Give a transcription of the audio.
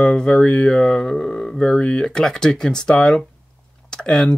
Very, very eclectic in style. And